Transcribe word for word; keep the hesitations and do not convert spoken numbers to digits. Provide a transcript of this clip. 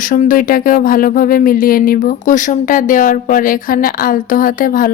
কুসুম দুইটাকেও ভালোভাবে মিলিয়ে নিব। কুসুমটা দেওয়ার পর এখানে আলতো হাতে ভালো।